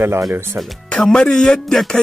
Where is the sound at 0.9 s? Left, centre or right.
Centre.